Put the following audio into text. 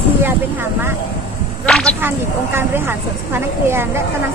มียาเป็นหามะ รองประธานหญิงองค์การบริหารส่วนสภานักเรียน และกำลัง